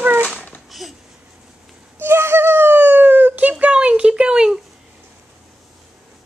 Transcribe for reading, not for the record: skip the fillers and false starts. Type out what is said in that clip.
Yahoo! Keep going, keep going.